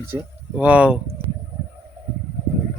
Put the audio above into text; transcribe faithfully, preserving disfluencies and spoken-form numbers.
Wow.